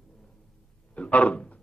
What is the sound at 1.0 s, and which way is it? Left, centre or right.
Speech, left.